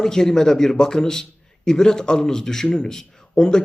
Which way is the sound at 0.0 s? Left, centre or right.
Centre.